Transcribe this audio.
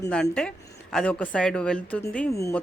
అంటే అది ఒక సైడ్ వెళ్తుంది.